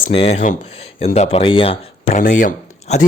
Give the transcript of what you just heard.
സ്നേഹം, എന്താ പറയുക, പ്രണയം.